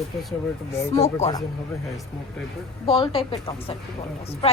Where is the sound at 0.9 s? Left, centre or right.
Centre.